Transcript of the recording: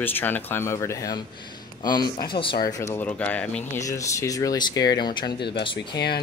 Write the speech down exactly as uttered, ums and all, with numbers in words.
Was trying to climb over to him. Um, I feel sorry for the little guy. I mean, he's just, he's really scared, and we're trying to do the best we can.